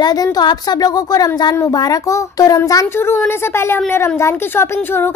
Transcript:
दिन तो आप सब लोगों को रमजान मुबारक हो। तो रमजान शुरू होने से पहले हमने रमजान की शॉपिंग शुरू।